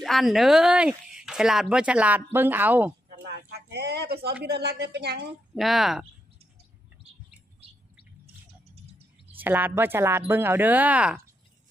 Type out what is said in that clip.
อันเอ้ย ฉลาดบ่ฉลาดเบิ่งเอา ฉลาดคักแท้ ไปสอนพี่เลิศรักได้เป็นหยัง เออ ฉลาดบ่ฉลาดเบิ่งเอาเด้อ